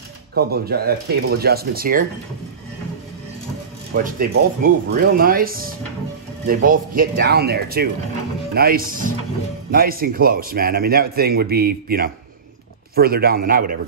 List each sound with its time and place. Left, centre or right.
0.3 s speech: right
3.9 s speech: right